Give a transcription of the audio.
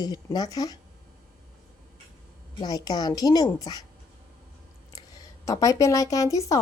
ดนะคะ รายการที่ 1จ้ะ ต่อไปเป็นรายการที่